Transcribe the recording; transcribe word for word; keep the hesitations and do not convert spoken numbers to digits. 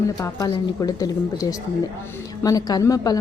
పాపాలన్నీ కూడా తొలగింపజేస్తుంది. మన కర్మ ఫలం.